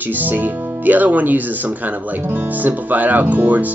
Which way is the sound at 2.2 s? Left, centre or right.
Right.